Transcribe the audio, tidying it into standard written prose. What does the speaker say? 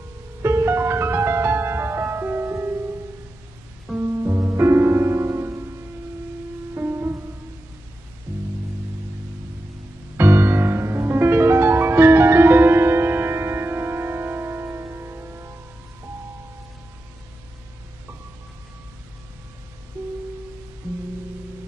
(no speech)